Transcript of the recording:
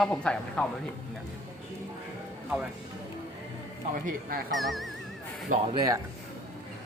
ถ้าผมใส่มันเข้าไหมพี่เนี่ย เข้าไหม เข้าไหมพี่น่าเข้าเนาะ หล่อเลยอะ